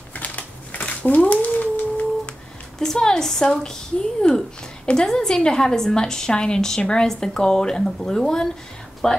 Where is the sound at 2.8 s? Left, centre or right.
Centre.